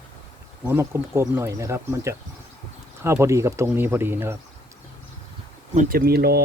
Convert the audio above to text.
หัวมันกลมๆหน่อยนะครับ มันจะ เข้าพอดีกับตรงนี้พอดีนะครับ มันจะมีรอ